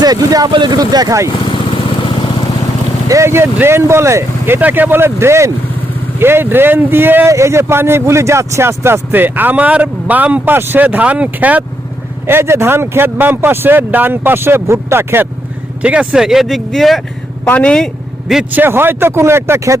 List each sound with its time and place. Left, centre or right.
0.0 s speech: right
3.1 s speech: right
7.3 s a man's voice: right
12.3 s speech: right
15.8 s speech: centre
17.4 s speech: left
18.5 s speech: right